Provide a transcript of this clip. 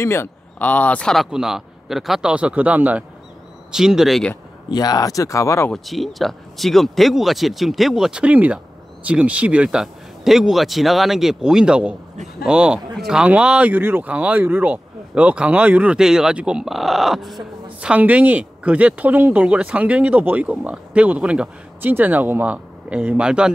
보이면 아, 살았구나. 그래 갔다 와서 그 다음날 지인들에게 야, 저 가봐라고. 진짜 지금 대구가 철입니다. 지금 12월달 대구가 지나가는 게 보인다고. 강화유리로 되어 가지고 막 상괭이, 거제 토종 돌고래 상괭이도 보이고 막 대구도. 그러니까 진짜냐고 막 에이, 말도 안.